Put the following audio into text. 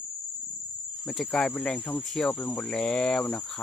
มันจะกลายเป็นแหล่งท่องเที่ยวไปหมดแล้วนะครั